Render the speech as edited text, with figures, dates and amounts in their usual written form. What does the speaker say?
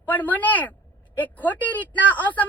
પણ મને એક ખોટી રીતના.